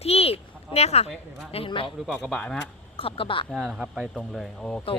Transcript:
ที่เนี่ยค่ะ เป๊ะเลย เห็นไหม ดูกรอบกระบะไหมฮะ ขอบกระบะ นั่นนะครับ ไปตรงเลยโอเค